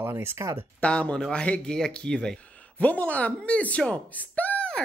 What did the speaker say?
Lá na escada? Tá, mano, eu arreguei aqui, velho. Vamos lá, Mission Start!